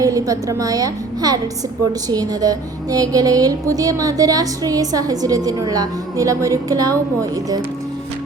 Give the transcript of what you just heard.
പത്രമായ ഹാരെറ്റ്സ് report ചെയ്യുന്നത്. മേഖലയിൽ പുതിയ മതരാഷ്ട്രീയ സാഹചര്യത്തിനുള്ള നിലമൊരുക്കലാവുമോ ഇത്?